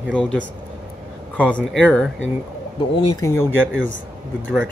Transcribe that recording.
It'll just cause an error, and the only thing you'll get is the